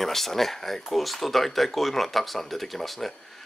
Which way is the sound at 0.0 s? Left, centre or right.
Centre.